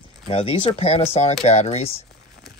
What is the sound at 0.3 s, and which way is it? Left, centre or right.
Speech, left.